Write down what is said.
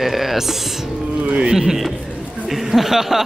す。